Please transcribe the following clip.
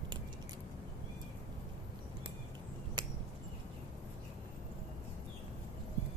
(no speech)